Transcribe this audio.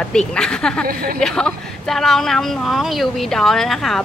ติกนะ เดี๋ยวจะลองนำน้อง UV Doll นะคะ